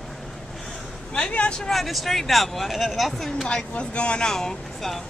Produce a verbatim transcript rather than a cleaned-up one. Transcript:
Maybe I should ride the street double. That seems like what's going on. So.